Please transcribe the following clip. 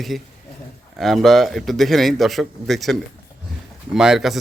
দেখি আমরা একটু দেখে নেই। দর্শক দেখছেন মায়ের কাছে।